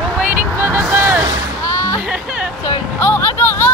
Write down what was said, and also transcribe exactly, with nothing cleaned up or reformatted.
We're waiting for the bus. Uh, sorry. Oh, I got.